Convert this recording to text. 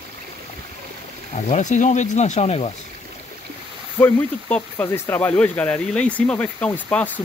Agora vocês vão ver deslanchar o negócio. Foi muito top fazer esse trabalho hoje, galera. E lá em cima vai ficar um espaço.